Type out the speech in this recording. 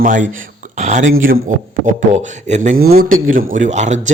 ആരെങ്കിലും ഒപ്പോ എന്നെങ്ങോട്ടെങ്കിലും ഒരു.